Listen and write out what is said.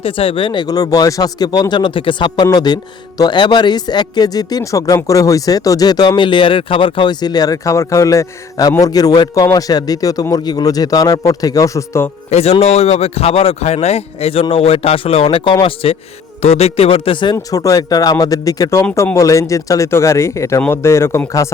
চাইবেন, এগুলোর বয়স আজকে 55 থেকে 56 দিন। তো এভারেজ 1 কেজি 300 গ্রাম করে হয়েছে। তো যেহেতু আমি লেয়ারের খাবার খাওয়াইছি, লেয়ারের খাবার খাওয়ালে মুরগির ওয়েট কম আসে, আর দ্বিতীয়ত মুরগিগুলো যেহেতু আনার পর থেকে অসুস্থ, এই জন্য ওইভাবে খাবারও খায় নাই, এই জন্য ওয়েটটা আসলে অনেক কম আসছে। তো দেখতে পারতেছেন ছোট একটা আমাদের দিকে টমটম বলে ইঞ্জিন চালিত গাড়ি, এটার মধ্যে এরকম খাঁচা।